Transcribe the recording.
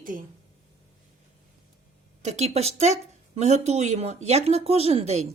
Такий паштет ми готуємо як на кожен день.